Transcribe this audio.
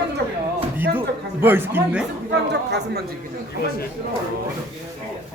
니도 뭐야, 이 새끼 있네? 습관적 가슴 만지기 그냥.